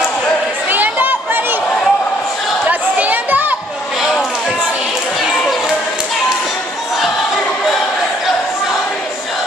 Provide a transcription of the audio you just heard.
Stand up, buddy. Just stand up.